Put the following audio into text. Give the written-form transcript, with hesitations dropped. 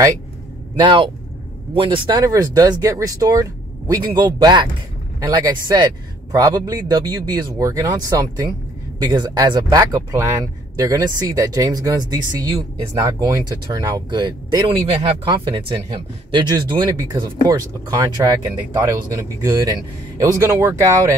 Right? Now, when the Snyderverse does get restored, we can go back. And like I said, probably WB is working on something because as a backup plan, they're going to see that James Gunn's DCU is not going to turn out good. They don't even have confidence in him. They're just doing it because, of course, a contract, and they thought it was going to be good and it was going to work out.